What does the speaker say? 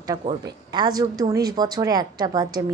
করবে। আজ অবধি 19 বছরে একটা বার্থডে।